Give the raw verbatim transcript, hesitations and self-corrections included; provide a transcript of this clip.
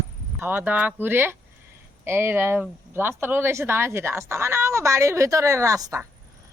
খাওয়া দাওয়া করে এই রা- রাস্তার ওর এসে দাঁড়াইছি। রাস্তা মানে আমার বাড়ির ভিতরের রাস্তা।